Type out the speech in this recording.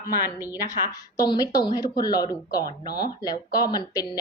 มาณนี้นะคะ ตรงไม่ตรงให้ทุกคนรอดูก่อนเนาะแล้วก็มันเป็น